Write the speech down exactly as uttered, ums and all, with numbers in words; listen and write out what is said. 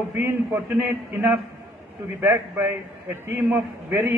Been fortunate enough to be backed by a team of very